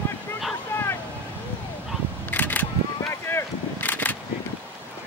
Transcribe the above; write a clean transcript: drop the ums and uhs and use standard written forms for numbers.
Move your side. Get back there.